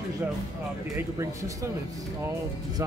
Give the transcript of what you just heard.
Of the Eggebring system, it's all designed.